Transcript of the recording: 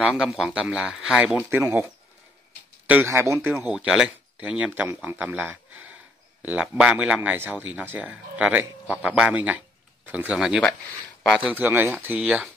Nó ngâm khoảng tầm là 24 tiếng đồng hồ. Từ 24 tiếng đồng hồ trở lên thì anh em trồng khoảng tầm là 35 ngày sau thì nó sẽ ra rễ, hoặc là 30 ngày. Thường thường là như vậy. Và thường thường này thì.